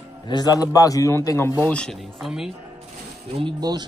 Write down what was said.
And this other box, you don't think I'm bullshitting, you feel me? You don't be bullshitting.